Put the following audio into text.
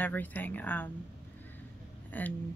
Everything. And